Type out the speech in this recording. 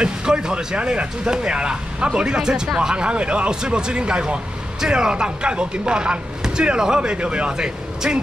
过头就是按呢啦，煮汤尔啦。啊，无你共切一半烘烘的落，啊，有水无水恁家看。这条路重，盖无金半重，这条路好卖著卖偌济，凊。